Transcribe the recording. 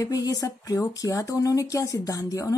पे ये सब प्रयोग किया तो उन्होंने क्या सिद्धांत दिया?